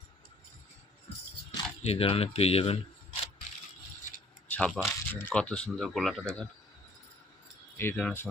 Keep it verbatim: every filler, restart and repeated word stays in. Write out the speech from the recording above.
এই ধরনের পেয়ে যাবেন ছাপা। কত সুন্দর গোলাটা দেখেন, এই ধরনের।